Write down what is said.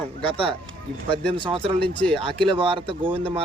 గత 18 సంవత్సరాల నుంచి అఖిల భారత గోవిందమాల.